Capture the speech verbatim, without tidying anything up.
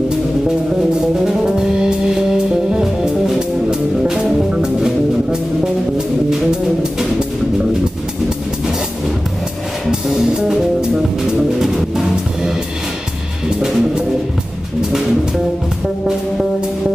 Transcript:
(no speech)